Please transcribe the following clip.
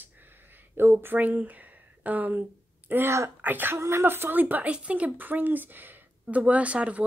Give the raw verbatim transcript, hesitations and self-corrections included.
It will bring, um, yeah, I can't remember fully, but I think it brings the worst out of